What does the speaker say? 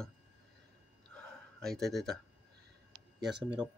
Ahí está, ahí está, ahí está. Ya se miró.